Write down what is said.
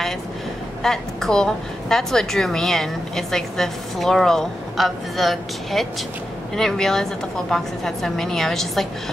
That's cool. That's what drew me in, is like the floral of the kit. I didn't realize that the full boxes had so many. I was just like,